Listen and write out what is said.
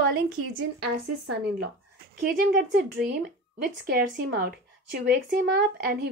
Calling Kijin as his son-in-law. Kijin gets a dream which scares him out. She wakes him up and he